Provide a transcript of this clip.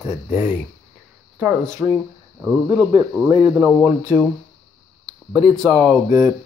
Today. Start the stream a little bit later than I wanted to, but it's all good.